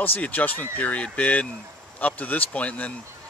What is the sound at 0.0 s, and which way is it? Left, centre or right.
Speech, left.